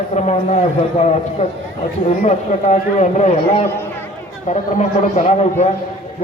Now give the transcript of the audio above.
ಕಾರ್ಯಕ್ರಮವನ್ನು ಸ್ವಲ್ಪ ಇನ್ನೂ ಅಚ್ಚುಕಟ್ಟಾಗಿ, ಅಂದರೆ ಎಲ್ಲ ಕಾರ್ಯಕ್ರಮ ಕೂಡ ಚೆನ್ನಾಗೈತೆ.